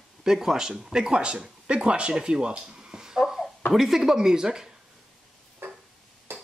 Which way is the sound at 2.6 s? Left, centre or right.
Centre.